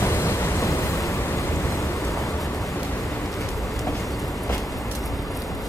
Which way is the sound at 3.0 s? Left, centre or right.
Centre.